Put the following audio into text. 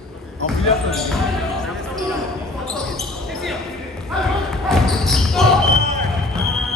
아, 밀렸어.